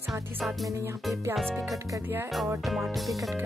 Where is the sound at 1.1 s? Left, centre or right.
Right.